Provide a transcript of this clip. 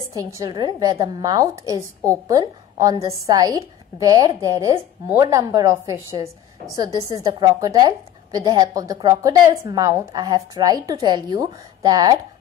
Thing, children, where the mouth is open on the side where there is more number of fishes. So this is the crocodile. With the help of the crocodile's mouth, I have tried to tell you that